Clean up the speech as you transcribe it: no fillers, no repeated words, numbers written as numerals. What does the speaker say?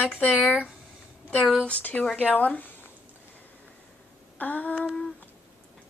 Back there, those two are going.